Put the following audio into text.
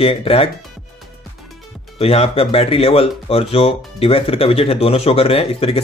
Drag, तो यहाँ पे बैटरी लेवल और जो डिवाइस का विजेट है दोनों शो कर रहे हैं इस तरीके।